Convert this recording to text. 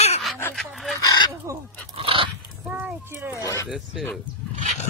Sai, tira ela. Já desceu.